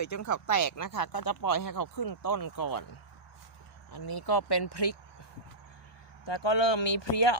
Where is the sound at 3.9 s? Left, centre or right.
Left.